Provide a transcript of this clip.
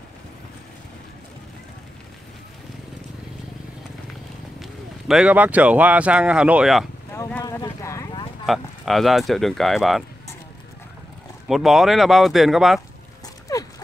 Đấy các bác chở hoa sang Hà Nội à? Ra chợ Đường Cái bán. Một bó đấy là bao tiền các bác?